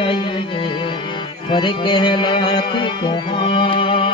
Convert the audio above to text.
पर कहलाती कुहार।